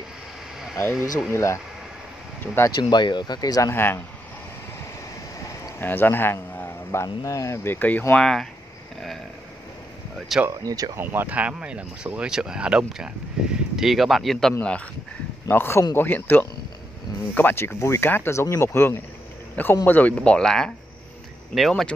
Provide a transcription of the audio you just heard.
Đấy, ví dụ như là chúng ta trưng bày ở các cái gian hàng, bán về cây hoa ở chợ như chợ Hoàng Hoa Thám hay là một số cái chợ Hà Đông chẳng hạn, thì các bạn yên tâm là nó không có hiện tượng, các bạn chỉ vùi cát nó giống như mộc hương ấy, nó không bao giờ bị bỏ lá. Nếu mà chúng